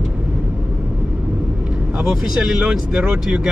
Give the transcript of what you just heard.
I've officially launched the road to Uganda.